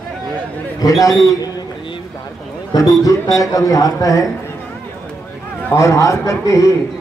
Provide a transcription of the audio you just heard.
खिलाड़ी कभी जीतता है कभी हारता है, और हार करके ही।